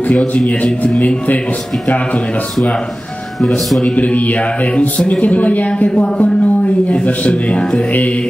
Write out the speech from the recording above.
Che oggi mi ha gentilmente ospitato nella sua libreria. È un sogno che poi è anche qua con noi. Esattamente, e